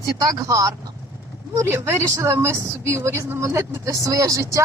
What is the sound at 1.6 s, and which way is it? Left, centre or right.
Speech, right.